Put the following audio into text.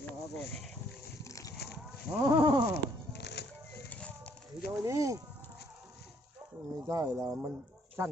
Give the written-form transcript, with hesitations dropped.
อ๋อ เดี๋ยวนี้ ไม่ใช่ละมัน